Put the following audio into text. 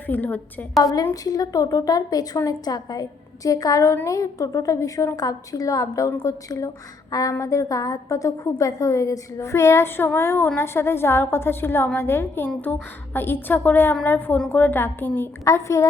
Feel হচ্ছে। Problem ছিল টোটোটার পেছনের চাকায়, যে কারণে টোটোটা ভীষণ কাঁপছিল, আপ ডাউন করছিল, আর আমাদের গা হাত পা তো খুব ব্যথা হয়ে গেছিলো। ফেরার সময়ও ওনার সাথে যাওয়ার কথা ছিল আমাদের, কিন্তু ইচ্ছা করে আমরা ফোন করে ডাকিনি। আর ফেরার।